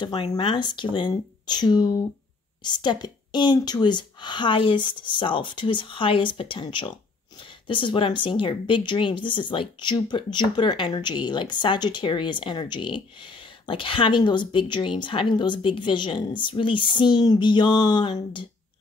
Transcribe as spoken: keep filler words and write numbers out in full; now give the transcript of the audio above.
Divine Masculine to step into his highest self, to his highest potential. This is what I'm seeing here. Big dreams. This is like Jupiter, Jupiter energy, like Sagittarius energy, like having those big dreams, having those big visions, really seeing beyond.